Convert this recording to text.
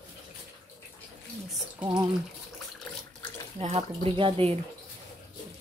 Eles comem. Levar pro brigadeiro.